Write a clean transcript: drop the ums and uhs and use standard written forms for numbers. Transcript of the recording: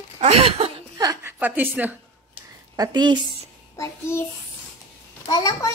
Patis, no? Patis. Patis. Kala ko.